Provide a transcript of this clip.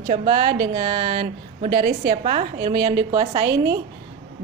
Coba dengan mudaris siapa? Ilmu yang dikuasai nih.